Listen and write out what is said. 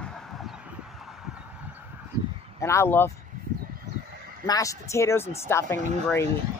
And I love mashed potatoes and stuffing and gravy.